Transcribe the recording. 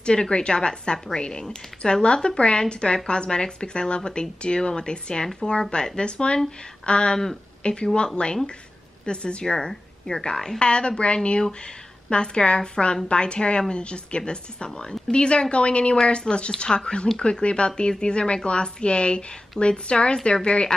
Did a great job at separating. So I love the brand Thrive Causmetics because I love what they do and what they stand for, but this one, if you want length, this is your guy. I have a brand new mascara from By Terry. I'm gonna just give this to someone. These aren't going anywhere, so let's just talk really quickly about these. These are my Glossier Lid Stars. They're very